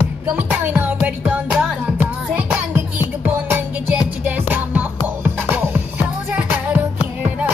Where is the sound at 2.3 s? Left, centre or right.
Right.